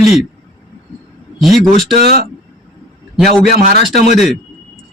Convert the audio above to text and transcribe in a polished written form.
ही गोष्ट या उभ्या महाराष्ट्रामध्ये.